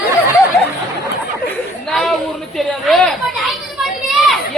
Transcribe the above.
என்ன ஊருன்னு தெரியாது.